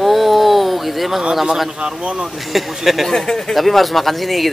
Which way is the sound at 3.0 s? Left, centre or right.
Centre.